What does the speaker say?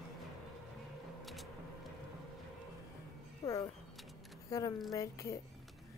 Bro, I got a med kit.